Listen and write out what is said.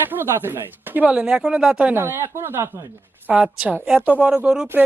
এখনো দাঁতে নাই। কি বলেন, এখনো দাঁত হয় না? এখনো দাঁত হয় না। আচ্ছা, এত বড় গরু।